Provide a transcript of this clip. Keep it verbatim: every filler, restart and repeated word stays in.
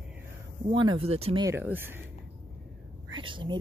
One of the tomatoes, or actually maybe.